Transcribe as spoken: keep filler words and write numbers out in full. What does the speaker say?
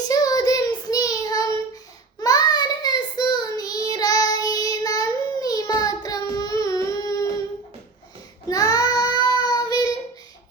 യേശുദൻ സ്നേഹം മനസ്സു നിറയെ നന്ദി മാത്രം. നാവിൽ.